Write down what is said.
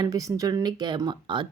అనిపిస్తుంది చూడండి.